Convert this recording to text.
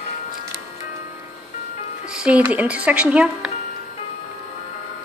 See the intersection here?